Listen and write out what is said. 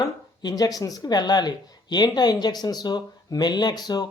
ఇంజెక్షన్స్కి వెళ్ళాలి. ఏంటా ఇంజెక్షన్స్? మెల్నెక్స్.